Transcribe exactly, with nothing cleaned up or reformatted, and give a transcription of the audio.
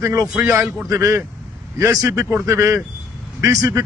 ತಿಂಗಳು free oil ಕೊಡ್ತೀವಿ, A C P ಕೊಡ್ತೀವಿ, D C P.